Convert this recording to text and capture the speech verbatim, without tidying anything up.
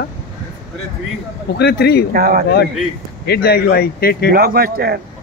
Fukrey three. क्या बात है। हिट जाएगी भाई, हिट। ब्लॉकबस्टर।